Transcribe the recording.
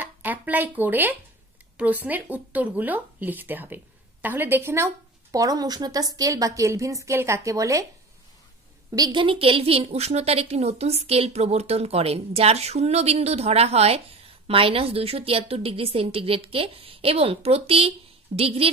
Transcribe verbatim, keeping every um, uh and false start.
Apply করে প্রশ্নের উত্তরগুলো লিখতে হবে। তাহলে দেখে নাও, পরম উষ্ণতা স্কেল বা কেলভিন স্কেল কাকে বলে। বিজ্ঞানী কেলভিন উষ্ণতার একটি নতুন স্কেল প্রবর্তন করেন, যার শূন্য বিন্দু ধরা হয় মাইনাস দুইশো তিয়াত্তর ডিগ্রি সেন্টিগ্রেডকে এবং প্রতি ডিগ্রির।